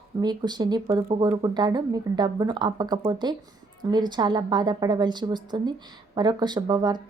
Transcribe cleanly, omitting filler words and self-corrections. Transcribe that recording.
మీకు శని పొదుపు కోరుకుంటాడు. మీకు డబ్బును ఆపకపోతే మీరు చాలా బాధపడవలసి వస్తుంది. మరొక శుభవార్త.